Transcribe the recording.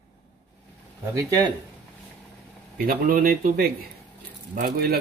Bakit yan? Pinakulo na yung tubig. Bago ilagay.